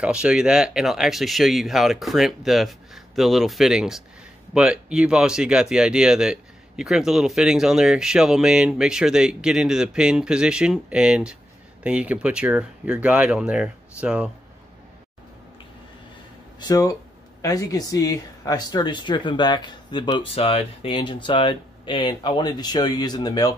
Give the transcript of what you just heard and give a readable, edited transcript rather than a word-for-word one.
I'll show you that, and I'll actually show you how to crimp the little fittings. But you've obviously got the idea that you crimp the little fittings on there, shove them in, make sure they get into the pin position, and then you can put your guide on there. So as you can see, I started stripping back the boat side, the engine side, and I wanted to show you using the male